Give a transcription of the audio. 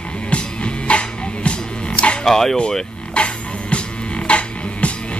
哎呦喂！